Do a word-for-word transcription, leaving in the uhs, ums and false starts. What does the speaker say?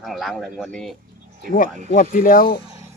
ข้างหลังเลยงวดนี้ที่ งวด ฝัน งวดที่แล้ว